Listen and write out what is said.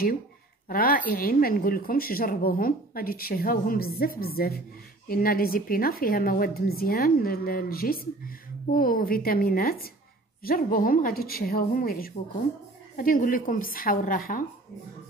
رائعين، ما نقول لكمش جربوهم غادي تشهاوهم بزاف بزاف، لأن les épinards فيها مواد مزيان للجسم وفيتامينات. جربوهم غادي تشهاوهم ويعجبوكم. غادي نقول لكم بالصحة والراحة.